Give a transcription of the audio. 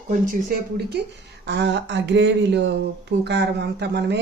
కొంచెం సేపు ఉడికి ఆ గ్రేవీలో ఉప్పు కారం అంతా మనమే.